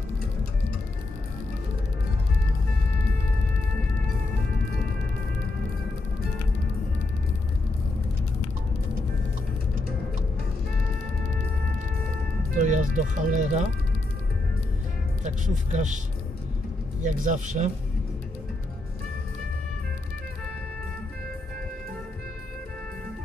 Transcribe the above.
Dojazd do Hallera. Taksówkarz jak zawsze.